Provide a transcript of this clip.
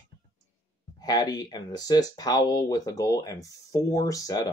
Hattie and an assist. Powell with a goal and 4 setups.